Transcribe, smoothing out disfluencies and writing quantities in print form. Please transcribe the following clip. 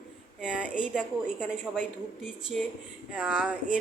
এই দেখো এখানে সবাই ধূপ দিচ্ছে। এর।